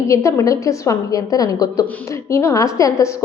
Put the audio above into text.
ನಿನಗಿಂತ middle class family ಅಂತ ನನಗೆ ಗೊತ್ತು. ನೀನು ಆಸ್ತಿ ಅಂತಸ್ತು.